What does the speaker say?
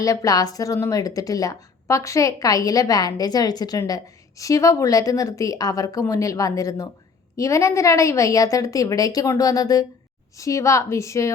Plaster ഒന്നും എടുത്തിട്ടില്ല. പക്ഷേ കയ്യിലെ ബാൻഡേജ് അഴിച്ചിട്ടുണ്ട്. ശിവ ബുള്ളറ്റ് നിർത്തി അവർക്ക് മുന്നിൽ വന്നിരുന്നു. ഇവനെന്തിനാണ് ഈ വയ്യാത്തടുത്ത് ഇവിടേക്ക് കൊണ്ടുവന്നത്? ശിവ.